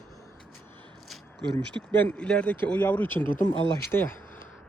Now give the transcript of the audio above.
Görmüştük. Ben ilerideki o yavru için durdum. Allah işte ya.